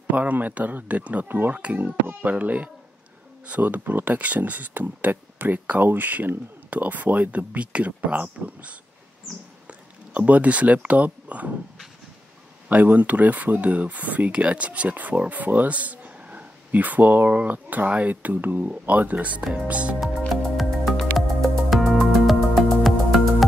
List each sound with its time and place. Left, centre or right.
0.1 s speech: right
12.6 s speech: right
20.2 s music: centre